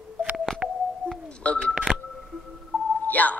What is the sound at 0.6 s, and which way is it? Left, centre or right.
Music, centre.